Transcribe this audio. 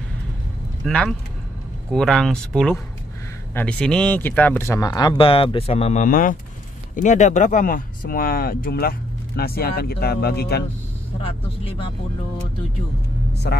6 kurang 10. Nah, di sini kita bersama Abah, bersama Mama. Ini ada berapa, Ma? Semua jumlah nasi yang akan kita bagikan? 157.